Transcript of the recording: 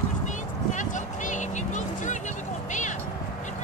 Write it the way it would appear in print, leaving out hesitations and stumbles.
Which means that's okay. If you move through it, he'll be going, man.